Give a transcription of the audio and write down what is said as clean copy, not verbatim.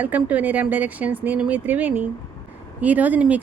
Welcome to Veniram directions. నేను మీ త్రివేణి. ఈ రోజు మీకు